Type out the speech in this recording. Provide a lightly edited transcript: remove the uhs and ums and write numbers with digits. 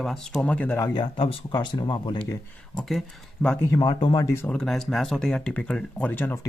Stroma के अंदर आ गया तब उसको कार्सिनोमा बोलेंगे। ओके, बाकी haematoma disorganised mess होते हैं या typical origin of.